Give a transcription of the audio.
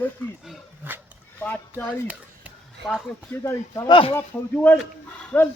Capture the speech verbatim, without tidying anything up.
तीस, पाच चाळीस, पाच एक्केचाळीस. चला चला फौजीवर चल.